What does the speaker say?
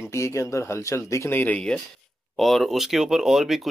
NTA के अंदर हलचल दिख नहीं रही है और उसके ऊपर और भी कुछ।